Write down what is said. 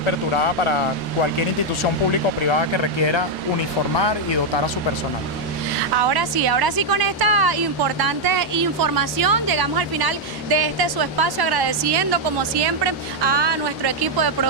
Aperturada para cualquier institución pública o privada que requiera uniformar y dotar a su personal. Ahora sí, con esta importante información llegamos al final de este su espacio, agradeciendo como siempre a nuestro equipo de producción.